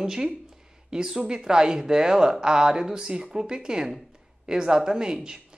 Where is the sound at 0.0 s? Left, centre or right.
Centre.